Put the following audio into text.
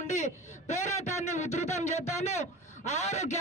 పోరాటాన్ని ఉధృతం చేద్దాము. 6.